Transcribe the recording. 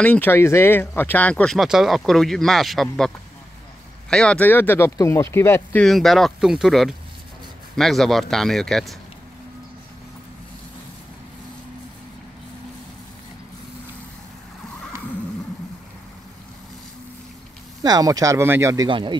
Nincs a izé, a csánkos maca, akkor úgy másabbak. Hát jó, hát összedobtunk most, kivettünk, beraktunk, tudod? Megzavartám őket. Ne a mocsárba menj addig, anya.